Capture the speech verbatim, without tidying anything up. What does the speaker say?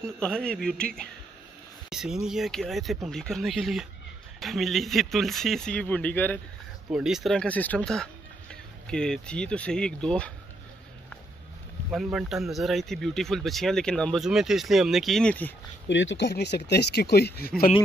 है beauty. Scene ये है कि आए थे पुंडी करने के लिए, मिली थी तुलसी, इसी की पुंडी कर। पुंडी इस तरह का सिस्टम था कि थी तो सही, एक दो one one ton नज़र आई थी ब्यूटीफुल बच्चियाँ, लेकिन नामबजू में थे इसलिए हमने की नहीं थी। और ये तो कर नहीं सकता, इसकी कोई फनी।